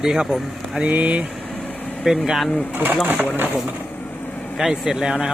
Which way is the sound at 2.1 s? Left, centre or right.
Centre.